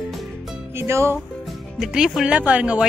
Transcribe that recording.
இதோ இந்த ட்ரீ ஃபுல்லாக பாருங்க.